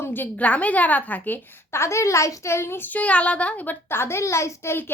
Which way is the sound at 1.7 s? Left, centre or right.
Left.